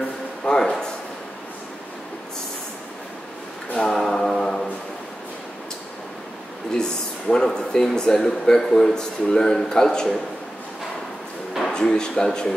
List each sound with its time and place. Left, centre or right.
0.5 s a sound: centre
3.7 s a capella: centre
6.7 s speech: centre
11.7 s speech: centre